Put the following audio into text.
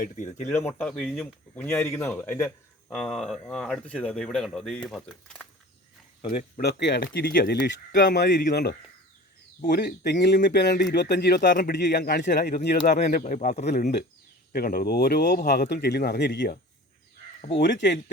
ആയിട്ട് തീരും. ചെല്ലിയുടെ മുട്ട വിരിഞ്ഞും കുഞ്ഞായിരിക്കുന്നതാണ്. അതിന്റെ അടുത്ത ചെയ്തത് അത് ഇവിടെ കണ്ടോ, അത് ഈ ഭാഗത്ത്, അതെ ഇവിടെയൊക്കെ ഇടയ്ക്കിരിക്കുക ചെല്ലി ഇഷ്ടമാതിരി ഇരിക്കുന്നുണ്ടോ. ഇപ്പോൾ ഒരു തെങ്ങിൽ നിന്ന് ഇപ്പോൾ ഏതാണ്ട് 25 26 പിടിച്ച് ഞാൻ കാണിച്ചു തരാം. 25 26 എന്റെ പാത്രത്തിലുണ്ട്. ഇത് കണ്ടോ, ഇത് ഓരോ ഭാഗത്തും ചെല്ലി നിറഞ്ഞിരിക്കുക. അപ്പോൾ ഒരു